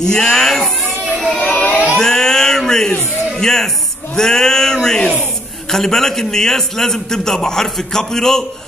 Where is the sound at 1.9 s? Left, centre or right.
Centre.